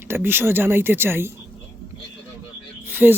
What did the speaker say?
একটা বিষয় জানাইতে চাই।